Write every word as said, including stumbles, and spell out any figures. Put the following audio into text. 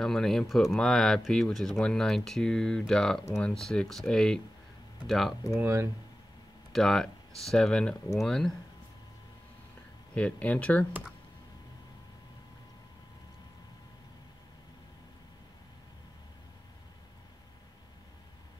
I'm gonna input my I P, which is one nine two dot one six eight dot one dot seven one. Hit enter.